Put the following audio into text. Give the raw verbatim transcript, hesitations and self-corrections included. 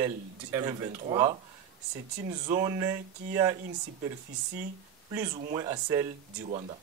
Du M vingt-trois, c'est une zone qui a une superficie plus ou moins à celle du Rwanda.